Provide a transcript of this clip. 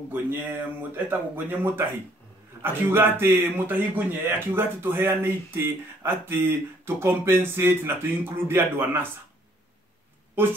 Ngonye, etagwo Ngonye Mutahi, akiuga atĩ Mutahi Ngunye akiuga atĩ tũheane itĩ, atĩ tũ compensate na tũ include andũ a NASA.